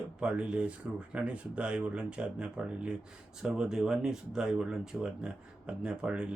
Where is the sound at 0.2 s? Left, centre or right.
Right.